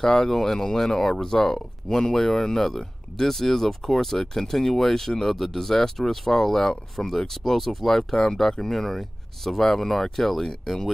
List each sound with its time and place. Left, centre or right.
0.0 s speech: centre